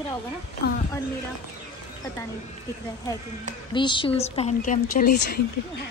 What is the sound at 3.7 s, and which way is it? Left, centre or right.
Speech, centre.